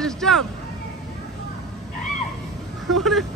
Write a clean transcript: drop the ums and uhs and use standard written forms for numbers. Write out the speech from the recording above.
Just jump.